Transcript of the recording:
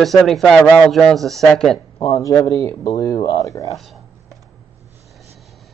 75, Ronald Jones II, Longevity Blue autograph.